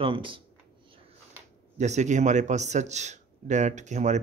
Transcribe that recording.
Terms, जैसे कि हमारे पास सच that कि हमारे।